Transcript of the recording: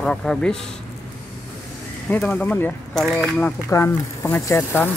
Rok habis. Ini teman-teman ya, kalau melakukan pengecatan.